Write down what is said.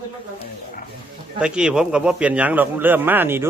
ตะกี้ผมก็บ่เปลี่ยนหยังดอกเริ่มมานี่ด